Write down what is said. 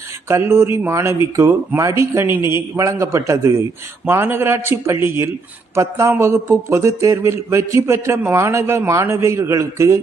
கல்லூரி மாணவிக்கு மடிக்கணினி வழங்கப்பட்டது. மாநகராட்சி பள்ளியில் 10ஆம் வகுப்பு பொதுத் தேர்வில் வெற்றி பெற்ற மாணவ மாணவியர்களுக்கு.